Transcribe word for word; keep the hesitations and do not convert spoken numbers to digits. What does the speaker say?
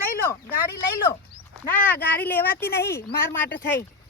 લઈ લો, ગાડી લઈ લો. ના, ગાડી લેવાતી નહીં માર માટે થઈ.